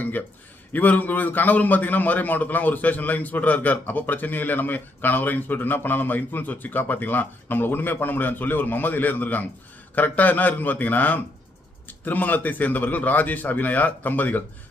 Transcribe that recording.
இங்க இவர் கணவரும் பாத்தீங்கன்னா மதுரை மாவட்டத்துல ஒரு ஸ்டேஷன்ல இன்ஸ்பெக்டரா இருக்கார். அப்போ பிரச்சனையே இல்லை, நம்ம கணவரை இன்ஸ்பெக்டர் என்ன பண்ணாலும் நம்ம இன்ஃபுளுன்ஸ் வச்சு காப்பாத்திக்கலாம், நம்மள ஒண்ணுமே பண்ண முடியாதுன்னு சொல்லி ஒரு மமதியிலே இருந்திருக்காங்க. கரெக்டா என்ன இருக்குன்னு பாத்தீங்கன்னா, திருமங்கலத்தை சேர்ந்தவர்கள் ராஜேஷ் அபிநயா தம்பதிகள்.